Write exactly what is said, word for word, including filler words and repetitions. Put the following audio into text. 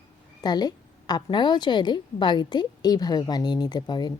তাহলে আপনারাও চাইলে বাড়িতে এইভাবে বানিয়ে নিতে পারেন।